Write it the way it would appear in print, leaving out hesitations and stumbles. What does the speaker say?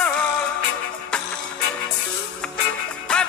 But